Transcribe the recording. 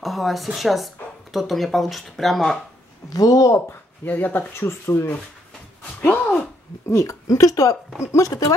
Ага, сейчас кто-то у меня получит прямо в лоб. Я так чувствую. Ник, ну ты что, мышка, ты